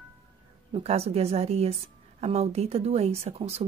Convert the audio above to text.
No caso de Azarias, a maldita doença consumiu.